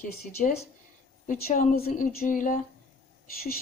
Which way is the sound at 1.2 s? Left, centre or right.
Left.